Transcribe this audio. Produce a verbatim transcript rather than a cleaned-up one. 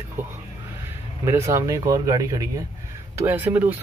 देखो मेरे सामने एक और गाड़ी खड़ी है। तो ऐसे में दोस्तों।